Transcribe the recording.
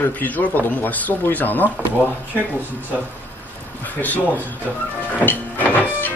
비주얼 봐, 너무 맛있어 보이지 않아? 와, 최고 진짜. 백종원 진짜.